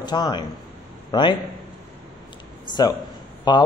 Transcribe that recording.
Time, right? So, power.